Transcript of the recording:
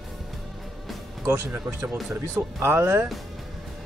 Gorszym jakościowo od serwisu, ale